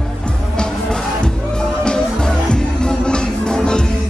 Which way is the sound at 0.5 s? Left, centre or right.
Left.